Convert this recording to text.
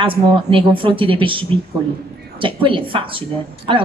Nei confronti dei pesci piccoli, cioè quello è facile. Allora,